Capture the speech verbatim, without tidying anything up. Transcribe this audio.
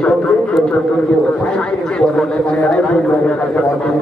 কিন্তু side change করলেন, সেখানে রাইট।